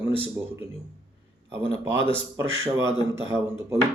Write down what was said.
ಗಮನಿಸಬಹುದು ನೀವು. ಅವನ ಪಾದಸ್ಪರ್ಶವಾದಂತಹ ಒಂದು ಪವಿತ್ರ.